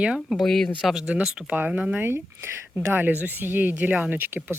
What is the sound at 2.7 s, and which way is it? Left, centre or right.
Speech, right.